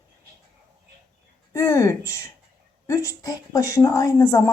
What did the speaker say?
3. 3 tek başına aynı zamanda.